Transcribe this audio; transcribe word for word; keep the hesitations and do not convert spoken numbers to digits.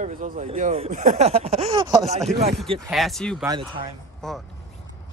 I was like, yo. I knew I could get past you by the time. Huh.